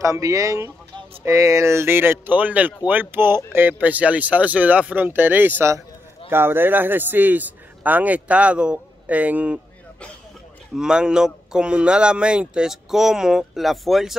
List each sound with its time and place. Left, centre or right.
0.0 s a man's voice: right; by 9.6 s centre
10.8 s a man's voice: centre